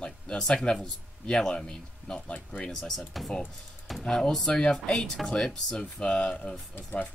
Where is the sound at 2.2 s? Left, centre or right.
Left.